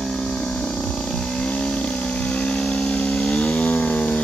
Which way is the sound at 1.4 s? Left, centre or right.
Left.